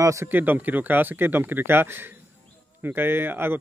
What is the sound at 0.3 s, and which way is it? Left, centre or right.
Speech, right.